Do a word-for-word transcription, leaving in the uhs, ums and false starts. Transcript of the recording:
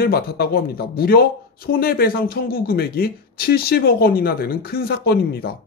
맡았다고 합니다. 무려 손해배상 청구 금액이 칠십억 원이나 되는 큰 사건입니다.